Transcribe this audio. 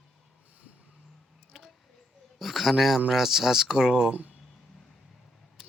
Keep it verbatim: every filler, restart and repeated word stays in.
ওখানে আমরা সার্চ করব।